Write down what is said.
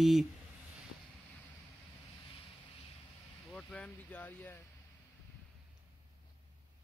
वो ट्रेन भी जा रही है।